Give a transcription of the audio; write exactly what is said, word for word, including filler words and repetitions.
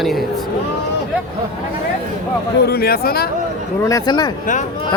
হয়েছে। গরু নিয়ে আসো না। গরু আছে না? না।